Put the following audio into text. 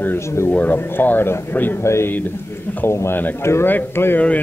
Who were a part of prepaid coal miner care? Directly or